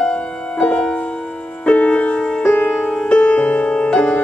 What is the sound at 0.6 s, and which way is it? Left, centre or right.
Music, left.